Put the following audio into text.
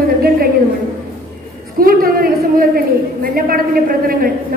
നൽകാൻ കഴിഞ്ഞതുമാണ്. സ്കൂൾ തുറന്ന ദിവസം മുതൽ തന്നെ നല്ല പാഠത്തിന്റെ പ്രവർത്തനങ്ങൾ.